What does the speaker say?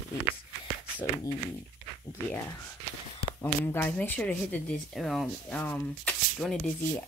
Least. So yeah. Guys, make sure to hit the join the Dizzy.